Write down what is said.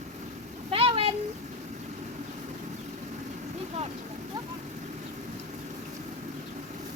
เซเว่น นี่ก่อน.